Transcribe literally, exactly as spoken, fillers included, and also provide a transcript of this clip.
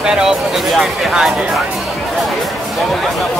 Better open the street behind you.